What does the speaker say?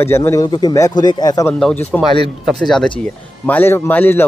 Genuine, क्योंकि मैं खुद एक ऐसा बंदा हूँ जिसको माइलेज सबसे ज़्यादा चाहिए। माइलेज।